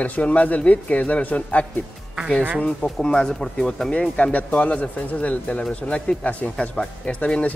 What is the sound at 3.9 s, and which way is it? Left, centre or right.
Speech, left.